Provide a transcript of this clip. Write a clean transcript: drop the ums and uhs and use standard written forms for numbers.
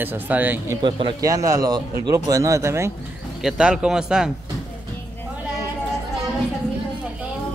Eso está bien. Y pues por aquí anda el grupo de Noé también. ¿Qué tal? ¿Cómo están? Hola, saludos a todos.